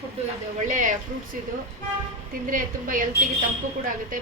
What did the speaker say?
Food ಇದು, ಒಳ್ಳೆ fruits ಇದು. ತಿಂದರೆ ತುಂಬ ಹೆಲ್ತಿಗೆ ತಂಪು ಕೂಡ ಆಗುತ್ತೆ.